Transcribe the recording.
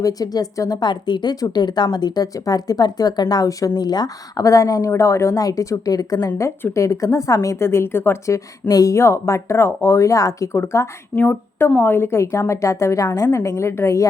വെച്ചിട്ട് ജസ്റ്റ് ഒന്ന് പരത്തിയിട്ട് ചുട്ടെടുത്താൽ മതി കേട്ടോ. പരത്തി പരത്തി വെക്കേണ്ട ആവശ്യമൊന്നുമില്ല. അപ്പോൾ തന്നെ ഞാനിവിടെ ഓരോന്നായിട്ട് ചുട്ടെടുക്കുന്നുണ്ട്. ചുട്ടെടുക്കുന്ന സമയത്ത് ഇതിലേക്ക് കുറച്ച് നെയ്യോ ബട്ടറോ ഓയിലോ ആക്കി കൊടുക്കുക. ഇനി ഒട്ടും ഓയിൽ കഴിക്കാൻ പറ്റാത്തവരാണെന്നുണ്ടെങ്കിൽ ഡ്രൈ.